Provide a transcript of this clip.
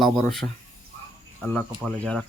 ভরসা, আল্লাহ কপালে যারা।